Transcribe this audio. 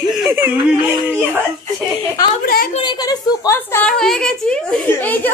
আমরা এখন এখানে সুপারস্টার হয়ে গেছি। এই যে।